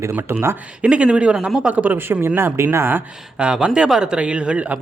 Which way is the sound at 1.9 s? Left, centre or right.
Right.